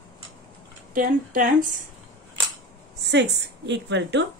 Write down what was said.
10 times 6 equal to.